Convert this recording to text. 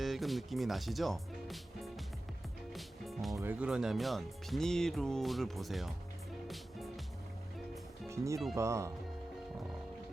느낌이 나시죠? 왜 그러냐면 비닐루를 보세요. 비닐루가